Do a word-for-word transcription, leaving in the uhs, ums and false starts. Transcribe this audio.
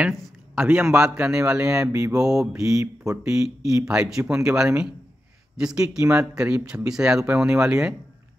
Friends, अभी हम बात करने वाले हैं Vivo V forty E five G phone के बारे में, जिसकी कीमत करीब छब्बीस हज़ार रुपये होने वाली है।